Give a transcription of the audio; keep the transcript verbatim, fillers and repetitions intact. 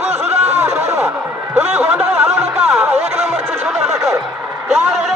सुद्धा तुम्ही गोंधळ घालू नका. एक नंबरची सुंदर टक्कर त्या.